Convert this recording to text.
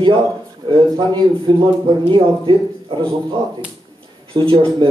Ja, tani fillon për një javë ditë rezultati. Kështu që është me.